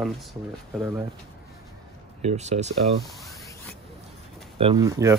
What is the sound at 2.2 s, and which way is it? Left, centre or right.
Speech, right.